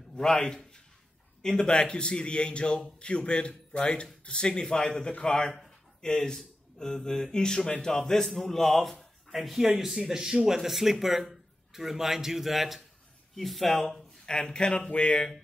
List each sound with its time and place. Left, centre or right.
0.1 s a man's voice: centre
5.1 s a man's voice: left; by 14.0 s centre
14.2 s a man's voice: centre